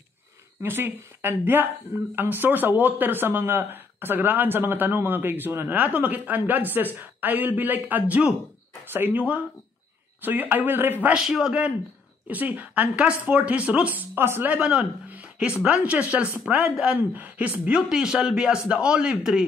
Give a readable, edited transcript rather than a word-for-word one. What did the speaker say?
You see, and diya, ang source sa water sa mga kasagraan sa mga tanong, mga kaigsunan. And ato makita, and God says, "I will be like a dew sa inyo ha. So I will refresh you again." You see, and cast forth his roots as Lebanon. His branches shall spread and his beauty shall be as the olive tree.